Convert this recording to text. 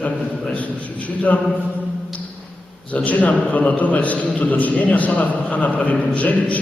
Fragment Państwu przeczytam. Zaczynam konotować, z kim tu do czynienia. Sala wpchana prawie po brzegi.